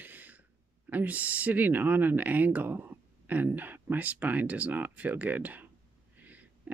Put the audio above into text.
I'm sitting on an angle and my spine does not feel good.